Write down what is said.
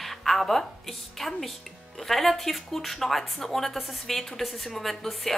Aber ich kann mich relativ gut schneuzen, ohne dass es weh tut. Es ist im Moment nur sehr